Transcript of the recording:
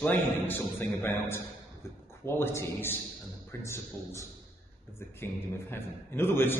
Explaining something about the qualities and the principles of the kingdom of heaven. In other words,